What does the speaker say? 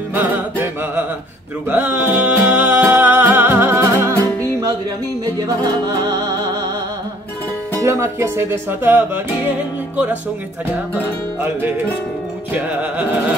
De madrugada, mi madre a mí me llevaba, la magia se desataba y el corazón estallaba al escuchar.